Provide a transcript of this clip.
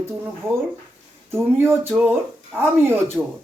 নতুন ভোর, তুমিও চোর আমিও চোর।